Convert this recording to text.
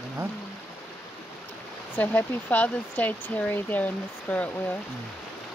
You know? So happy Father's Day, Terry, there in the spirit world.